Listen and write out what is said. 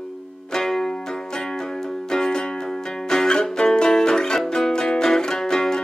(no speech)